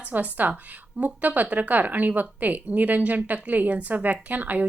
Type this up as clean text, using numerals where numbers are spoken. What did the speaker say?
वाजता मुक्त पत्रकार आणि वक्ते निरंजन टकले यांचं व्याख्यान आयोजित.